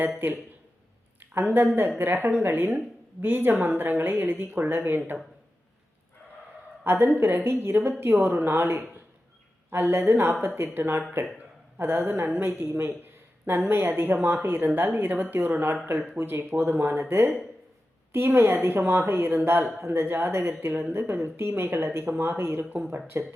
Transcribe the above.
இடத்தில் அந்தந்த கிரகங்களின் பீஜ மந்திரங்களை எழுதி கொள்ள வேண்டும். அதன் பிறகு 21 நாளில் அல்லது 48 நாட்கள், அதாவது நன்மை தீமை, நன்மை அதிகமாக இருந்தால் 21 நாட்கள் பூஜை போதுமானது. தீமை அதிகமாக இருந்தால், அந்த ஜாதகத்தில் கொஞ்சம் தீமைகள் அதிகமாக இருக்கும் பட்சத்தில்.